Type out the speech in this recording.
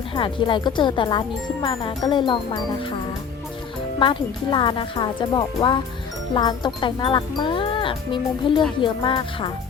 หาทีไรก็เจอแต่ร้านนี้ขึ้นมานะ ก็เลยลองมานะคะ มาถึงที่ร้านนะคะ จะบอกว่าร้านตกแต่งน่ารักมาก มีมุมให้เลือกเยอะมากค่ะ